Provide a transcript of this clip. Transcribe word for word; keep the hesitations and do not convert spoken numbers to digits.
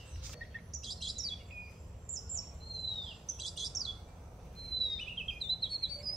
(no speech)